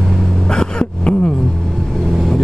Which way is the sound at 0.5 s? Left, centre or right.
Centre.